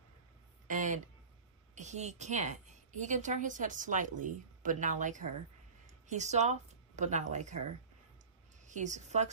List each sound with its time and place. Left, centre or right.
0.7 s a woman's voice: right
8.6 s a woman's voice: right